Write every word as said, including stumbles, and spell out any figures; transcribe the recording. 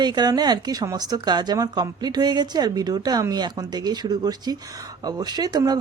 এই কারণে আর কি সমস্ত কাজ আমার কমপ্লিট হয়ে গেছে। আর ভিডিওটা আমি এখন থেকেই শুরু করছি। অবশ্যই তোমরা।